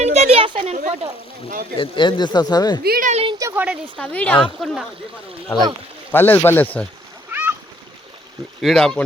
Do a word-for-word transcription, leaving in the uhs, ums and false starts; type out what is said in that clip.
నుంచే తీస్తా నేను ఫోటో. ఏం- ఏం తీస్తావు స్వామి? వీడియోల నుంచే ఫోటో తీస్తా, వీడియో ఆపకుండా. అలాగే, పర్లేదు పర్లేదు సార్, వీడు ఆపకుండా.